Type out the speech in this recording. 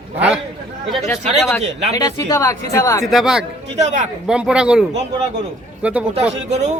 হ্যাঁ। এটা সীতাবাগ, এটা সীতাবাগ, সীতাবাগ। চিতাবাঘ। চিতাবাঘ। বমপোড়া গরু। বমপোড়া গরু। কত? 85 গরু।